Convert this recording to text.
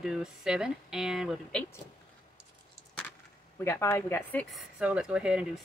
Do 7 and we'll do 8. We got 5, we got 6. So let's go ahead and do